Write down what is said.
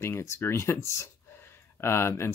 experience. And